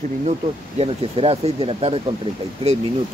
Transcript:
Minutos y anochecerá a 6 de la tarde con 33 minutos.